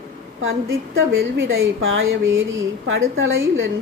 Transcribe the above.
பந்தித்த வெல்விடை பாயவேரி படுதலையிலென்.